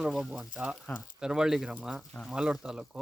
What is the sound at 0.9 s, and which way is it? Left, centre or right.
Speech, left.